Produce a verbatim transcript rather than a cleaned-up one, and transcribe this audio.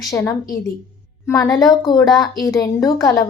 క్షణం ఇది. మనలో కూడా ఈ రెండూ కలవాలి.